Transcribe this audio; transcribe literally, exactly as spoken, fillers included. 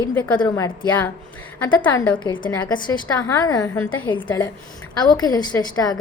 ಏನು ಬೇಕಾದರೂ ಮಾಡ್ತೀಯಾ ಅಂತ ತಾಂಡವ್ ಕೇಳ್ತಾನೆ. ಆಗ ಶ್ರೇಷ್ಠ ಹಾಂ ಅಂತ ಹೇಳ್ತಾಳೆ. ಓಕೆ ಶ್ರೇಷ್ಠ. ಆಗ.